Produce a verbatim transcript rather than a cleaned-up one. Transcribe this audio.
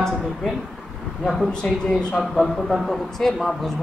আছে দেখবেন, যখন সেই যে সব গল্প টল্প হচ্ছে, মা ভোজ।